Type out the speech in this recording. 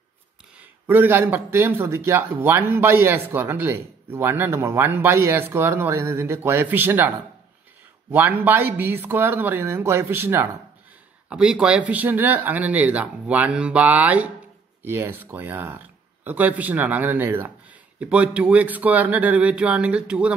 ഇവിടെ ഒരു കാര്യം പ്രത്യേകം ശ്രദ്ധിക്കുക, one by A square കണ്ടില്ലേ, ഇത് വൺ ഉണ്ട്, one by A square എന്ന് പറയുന്നത് ഇതിന്റെ കോഎഫിഷ്യന്റ് ആണ്. One by B square എന്ന് പറയുന്നതും കോഎഫിഷ്യന്റ് ആണ്. അപ്പോൾ ഈ കോഎഫിഷ്യൻറ്റിന് അങ്ങനെ തന്നെ എഴുതാം, one by A square, അത് കോഎഫിഷ്യന്റ് ആണ്, അങ്ങനെ തന്നെ എഴുതാം. ഇപ്പോൾ ടു എക്സ് സ്ക്വയറിന്റെ ഡെറിവേറ്റീവ് ആണെങ്കിൽ ടു.